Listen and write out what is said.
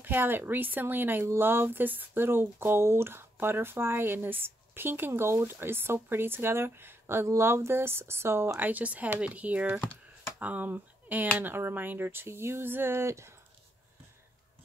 Palette recently, and I love this little gold butterfly, and this pink and gold is so pretty together. I love this, so I just have it here, and a reminder to use it.